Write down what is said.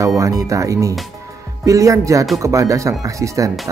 Wanita ini. Pilihan jatuh kepada sang asisten.